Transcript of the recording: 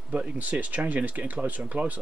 But you can see it's changing, it's getting closer and closer.